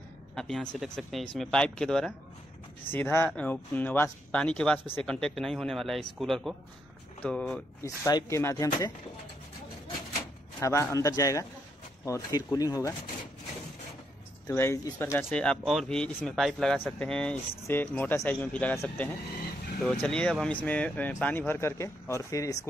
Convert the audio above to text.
आप यहाँ से देख सकते हैं इसमें पाइप के द्वारा सीधा वाष्प, पानी के वाष्प से कांटेक्ट नहीं होने वाला है इस कूलर को। तो इस पाइप के माध्यम से हवा अंदर जाएगा और फिर कूलिंग होगा। तो गाइस इस प्रकार से आप और भी इसमें पाइप लगा सकते हैं, इससे मोटा साइज में भी लगा सकते हैं। तो चलिए अब हम इसमें पानी भर करके और फिर इसको।